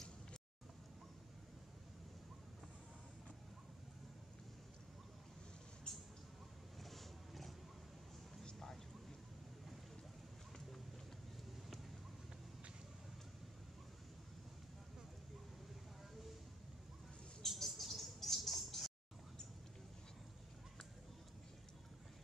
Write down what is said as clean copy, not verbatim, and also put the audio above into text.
Style.